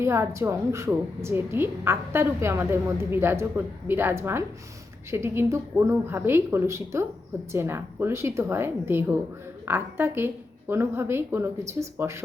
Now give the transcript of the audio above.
অপরিহার্য অংশ যেটি আত্মারূপে আমাদের মধ্যে বিরাজমান, সেটি কিন্তু কোনোভাবেই কলুষিত হচ্ছে না। কলুষিত হয় দেহ, আত্মাকে কোনোভাবেই কোনো কিছু স্পর্শ।